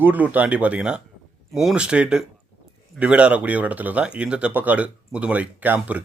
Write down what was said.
கூடலூர் தாண்டி பார்த்தீங்கன்னா 3 state divide ஆகக்கூடிய ஒரு இடத்துல தான் இந்த தெப்பக்காடு முதுமலை கேம்ப் இருக்குது.